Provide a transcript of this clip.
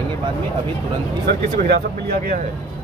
बाद में अभी तुरंत ही। सर, किसी को हिरासत में लिया गया है?